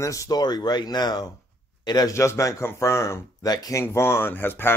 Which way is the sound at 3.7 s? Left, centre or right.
Left.